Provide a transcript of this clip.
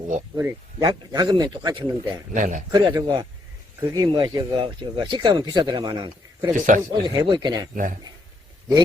우리 약은면 똑같이 했는데. 네네. 그래가지고, 그게 뭐, 저거, 식값은 비싸더라마는. 그래서 비싸지. 오늘 해보니까네. 네.